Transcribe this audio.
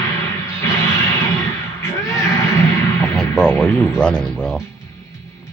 I'm like, bro, where are you running, bro?